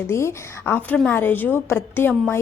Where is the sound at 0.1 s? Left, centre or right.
Left.